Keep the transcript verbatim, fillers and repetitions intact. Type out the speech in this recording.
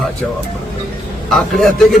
भाषा वापरतात. आकडे ते.